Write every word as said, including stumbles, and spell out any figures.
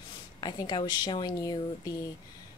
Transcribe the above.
I think I was showing you the